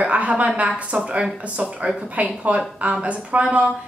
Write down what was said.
I have my MAC Soft Ochre Paint Pot as a primer.